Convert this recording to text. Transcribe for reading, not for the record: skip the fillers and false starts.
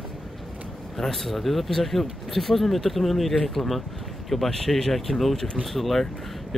Graças a Deus, apesar que eu, se fosse no metrô também eu não iria reclamar. Que eu baixei já Keynote aqui no celular.